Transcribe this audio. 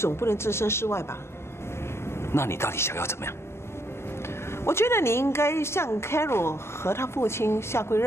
总不能置身事外吧？那你到底想要怎么样？我觉得你应该向 Carol 和他父亲下跪。